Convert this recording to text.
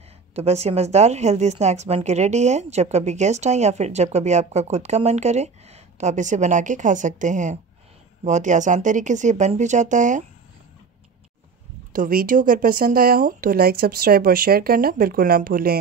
तो बस ये मज़ेदार हेल्दी स्नैक्स बन के रेडी है। जब कभी गेस्ट आए या फिर जब कभी आपका खुद का मन करे तो आप इसे बना के खा सकते हैं। बहुत ही आसान तरीके से ये बन भी जाता है। तो वीडियो अगर पसंद आया हो तो लाइक, सब्सक्राइब और शेयर करना बिल्कुल ना भूलें।